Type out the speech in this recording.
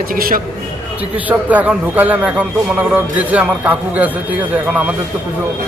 চিকিৎসক? চিকিৎসক তো এখন ঢুকালাম, এখন তো মনে করো গেছে, আমার কাকু গেছে, ঠিক আছে। এখন আমাদের তো কিছু।